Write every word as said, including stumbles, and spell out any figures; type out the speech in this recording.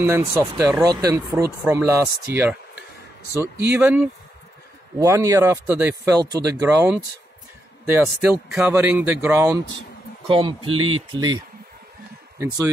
Remnants of the rotten fruit from last year. So even one year after they fell to the ground, they are still covering the ground completely. And so